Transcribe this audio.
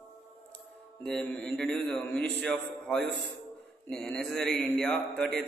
They introduced the Ministry of Ayush necessary in India 30th.